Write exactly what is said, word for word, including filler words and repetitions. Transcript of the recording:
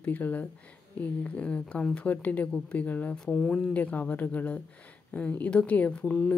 കുപ്പികൾ, ഈ കംഫർട്ടിന്റെ കുപ്പികൾ, ഫോണിന്റെ കവറുകൾ, ഇതൊക്കെയാണ് ഫുള്ള്.